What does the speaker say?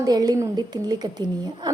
ಎಳ್ಳಿನ ಉಂಡೆ ತಿನ್ಲಿಕತ್ತೀನಿ.